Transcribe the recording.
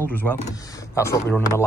As well. That's what we run in the